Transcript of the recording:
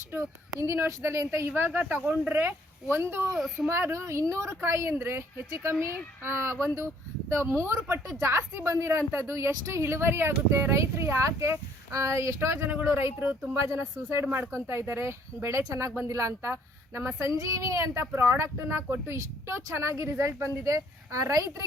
ಹಿಂದಿನ ವರ್ಷದಲ್ಲಿ ಅಂತ ಇವಾಗ ತಗೊಂಡ್ರೆ ಒಂದು ಸುಮಾರು 200 ಕಾಯಿ ಅಂದರೆ ಹೆಚ್ಚು ಕಮ್ಮಿ ಒಂದು 3 ಪಟ್ಟು ಜಾಸ್ತಿ ಬಂದಿರೋಂಥದ್ದು. ಎಷ್ಟು ಇಳುವರಿ ಆಗುತ್ತೆ. ರೈತರು ಯಾಕೆ ಎಷ್ಟೋ ಜನಗಳು ರೈತರು ತುಂಬ ಜನ ಸೂಸೈಡ್ ಮಾಡ್ಕೊತಾ ಇದ್ದಾರೆ, ಬೆಳೆ ಚೆನ್ನಾಗಿ ಬಂದಿಲ್ಲ ಅಂತ. ನಮ್ಮ ಸಂಜೀವಿನಿ ಅಂತ ಪ್ರಾಡಕ್ಟನ್ನ ಕೊಟ್ಟು ಇಷ್ಟು ಚೆನ್ನಾಗಿ ರಿಸಲ್ಟ್ ಬಂದಿದೆ ರೈತರಿಗೆ.